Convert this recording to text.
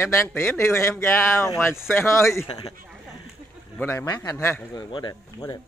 Em đang tiễn yêu em ra ngoài xe hơi. Bữa nay mát anh ha. Quá đẹp, quá đẹp.